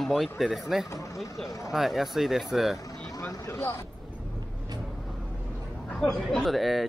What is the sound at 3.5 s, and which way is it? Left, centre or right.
Speech, left.